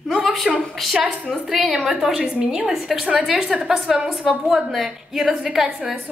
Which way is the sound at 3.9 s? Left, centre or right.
Centre.